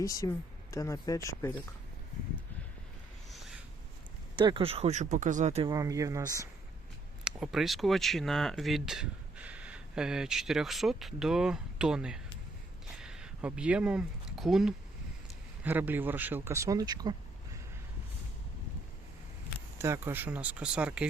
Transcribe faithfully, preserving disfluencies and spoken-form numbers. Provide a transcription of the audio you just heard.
вісім та на п'ять шпильок. Також хочу показати вам, є в нас оприскувачі на від чотирьохсот до тони об'ємом, кун, граблі ворошилка сонечко. Також у нас косарки.